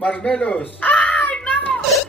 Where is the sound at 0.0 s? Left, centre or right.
Left.